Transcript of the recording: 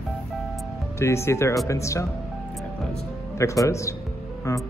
Did you see if they're open still? Yeah, they're closed. They're closed? Oh.